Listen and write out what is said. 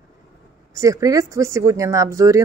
Всех приветствую! Сегодня на обзоре